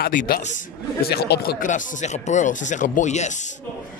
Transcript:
Adidas. Ze zeggen opgekrast, ze zeggen pearl, ze zeggen boy yes.